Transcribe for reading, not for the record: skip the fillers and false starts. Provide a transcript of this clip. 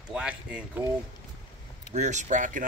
Black and gold rear sprocket.